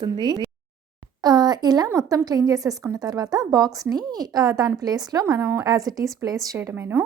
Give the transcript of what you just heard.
ఇలా మొత్తం క్లీన్ చేసేసుకున్న తర్వాత బాక్స్ని దాని ప్లేస్లో మనం as it is place చేయడమేను.